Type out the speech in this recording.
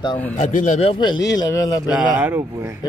Estados Unidos. A ti la veo feliz, la veo la Claro, pues.